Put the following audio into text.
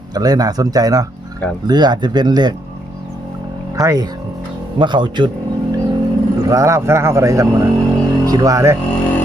ก็เลยน่าสนใจเนาะ ครับ หรืออาจจะเป็นเลขไทยเมื่อเขาจุดลาวพัฒนาเข้ากันได้กันหมดนะคิดว่าเด้